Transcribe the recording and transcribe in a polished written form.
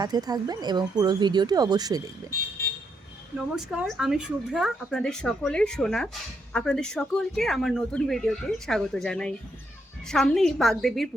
সাথে থাকবেন এবং পুরো ভিডিওটি অবশ্যই দেখবেন। নমস্কার, আমি শুভ্রা, আপনাদের সকলের সোনা। আপনাদের সকলকে আমার নতুন ভিডিওতে স্বাগত জানাই। সামনেই বাগদেবীর।